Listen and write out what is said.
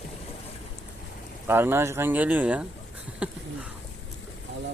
Karnı acıkan geliyor ya.